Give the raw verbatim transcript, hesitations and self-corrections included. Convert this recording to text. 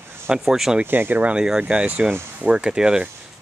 Unfortunately, we can't get around the yard guys doing work at the other.